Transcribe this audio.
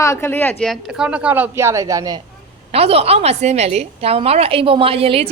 ခလေးကကျန်တစ်ခေါက်တစ်ခေါက်လောက်ပြလိုက်တာနဲ့နောက်ဆိုအောက်မှာဆင်းမယ်လေ။ဒါမှမဟုတ်တော့အိမ်ပေါ်မှာအရင်လေး။